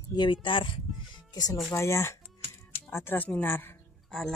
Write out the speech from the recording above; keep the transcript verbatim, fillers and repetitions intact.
Y evitar que se nos vaya a trasminar a la.